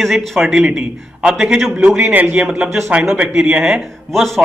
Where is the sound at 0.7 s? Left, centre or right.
Centre.